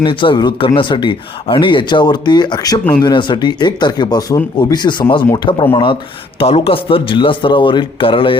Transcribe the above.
विरोध करण्यासाठी आणि याच्यावरती आक्षेप नोंदविण्यासाठी 1 तारखेपासून ओबीसी समाज मोठ्या प्रमाणात तालुका स्तर, जिल्हा स्तरावरील कार्यालय.